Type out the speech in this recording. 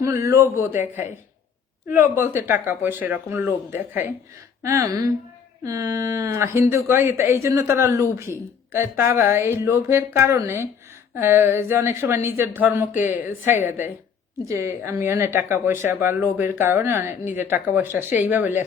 লোভও দেখায়। লোভ বলতে টাকা পয়সা এরকম লোভ দেখায়। হ্যাঁ, হিন্দু কয় এটা, এই জন্য তারা লোভী। তাই তারা এই লোভের কারণে যে অনেক সময় নিজের ধর্মকে ছাইড়া দেয়, যে আমি অনেক টাকা পয়সা বা লোভের কারণে অনেক নিজের টাকা পয়সা সেইভাবে।